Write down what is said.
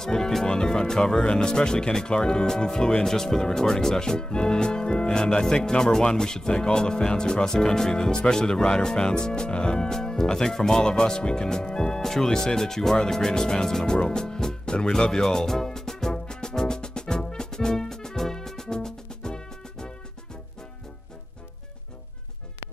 The people on the front cover, and especially Kenny Clarke, who flew in just for the recording session. And I think, number one, we should thank all the fans across the country, especially the Rider fans. I think from all of us, we can truly say that you are the greatest fans in the world. And we love you all.